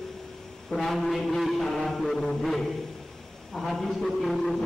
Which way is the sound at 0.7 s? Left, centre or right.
Centre.